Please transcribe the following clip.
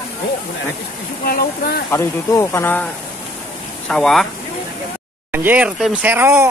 Oh, isuk laukna. Aduh itu tuh karena sawah. Anjir, tim sero.